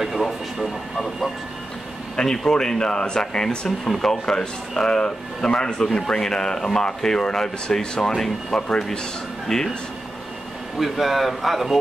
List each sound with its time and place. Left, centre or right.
0.0 s a sound: centre
2.1 s a man's voice: centre
10.8 s speech: centre